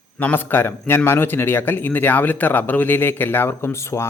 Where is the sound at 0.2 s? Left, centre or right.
Left.